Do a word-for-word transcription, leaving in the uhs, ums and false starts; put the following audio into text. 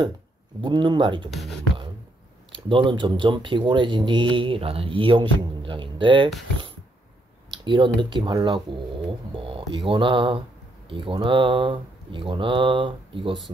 묻는 말이죠. 묻는 말. 너는 점점 피곤해지니? 라는 이 형식 문장인데 이런 느낌 하려고 뭐 이거나 이거나 이거나 이것은.